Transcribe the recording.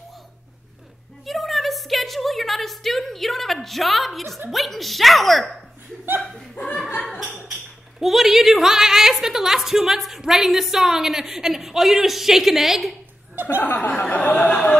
You don't have a schedule, you're not a student, you don't have a job, you just wait and shower. Well, what do you do, huh? I spent the last 2 months writing this song, and all you do is shake an egg?